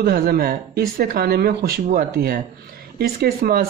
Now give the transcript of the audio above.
हज़म है, इससे खाने में खुशबू आती है। इसके इस्तेमाल।